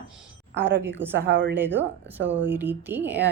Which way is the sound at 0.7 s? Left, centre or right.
Right.